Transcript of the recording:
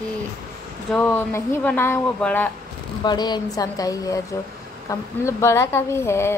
जो नहीं बना है वो बड़े इंसान का ही है, जो कम मतलब बड़ा का भी है।